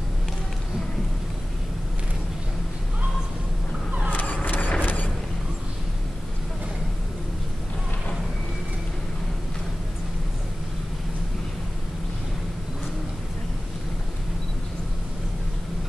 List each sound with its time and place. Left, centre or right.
4.1 s vehicle: left
4.5 s mechanisms: left